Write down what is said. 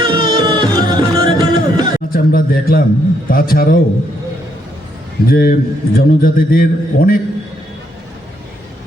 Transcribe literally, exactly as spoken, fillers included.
নাচ আমরা দেখলাম, তাছাড়াও যে জনজাতিদের অনেক।